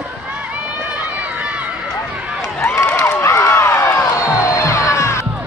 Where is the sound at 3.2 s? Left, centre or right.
Left.